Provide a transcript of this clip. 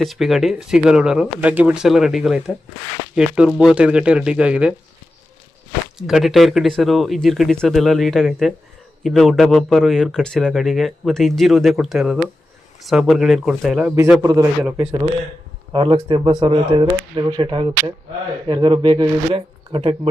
HP ಗಾಡಿ, single owner. Documents ಎಲ್ಲ running ಐತೆ. 835 ಗಂಟೆ ರನ್ನಿಂಗ್ ಆಗಿದೆ ಗಾಡಿ. Tyre condition, engine condition ಎಲ್ಲ ನೀಟಾಗೈತೆ. ಇನ್ನು ಉಡ್ಡ ಬಂಪರು ಏನು ಕಟ್ಸಿಲ್ಲ ಗಾಡಿಗೆ. ಮತ್ತು ಇಂಜಿನ್ ಒಂದೇ ಕೊಡ್ತಾ ಇರೋದು, ಸಾಮಾನುಗಳೇನು ಕೊಡ್ತಾ ಇಲ್ಲ. ಬಿಜಾಪುರದಲ್ಲಿ ಐತೆ ಲೊಕೇಶನು. 6,80,000 ಹೇಳ್ತಾ ಇದ್ರೆ ನೆಗೋಷಿಯೇಟ್ ಆಗುತ್ತೆ. ಯಾರಿಗಾರು ಬೇಕಾಗಿದ್ದರೆ ಕಾಂಟ್ಯಾಕ್ಟ್ ಮಾಡಿ.